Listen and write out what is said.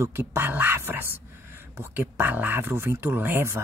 Do que palavras. Porque palavra o vento leva.